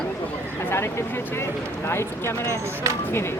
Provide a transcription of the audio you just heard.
আচ্ছা, আরেকটা বিষয় হচ্ছে live camera action কিনে।